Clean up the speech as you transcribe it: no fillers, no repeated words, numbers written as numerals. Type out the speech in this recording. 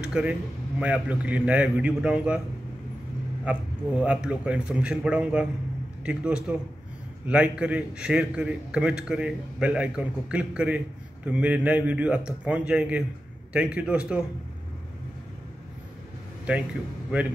करें, मैं आप लोग के लिए नया वीडियो बनाऊंगा, आप लोग का इन्फॉर्मेशन बढ़ाऊंगा। ठीक दोस्तों, लाइक करें, शेयर करें, कमेंट करें, बेल आइकन को क्लिक करें तो मेरे नए वीडियो आप तक पहुंच जाएंगे। Thank you दोस्तों, thank you very much.